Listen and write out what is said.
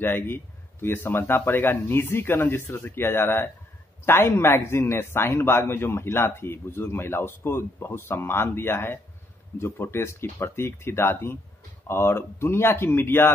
जाएगी। तो ये समझना पड़ेगा। निजीकरण जिस तरह से किया जा रहा है, टाइम मैगजीन ने शाहीन बाग में जो महिला थी, बुजुर्ग महिला, उसको बहुत सम्मान दिया है, जो प्रोटेस्ट की प्रतीक थी दादी। और दुनिया की मीडिया।